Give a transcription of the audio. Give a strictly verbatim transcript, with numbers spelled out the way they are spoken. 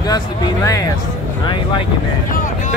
Us to be last. I ain't liking that.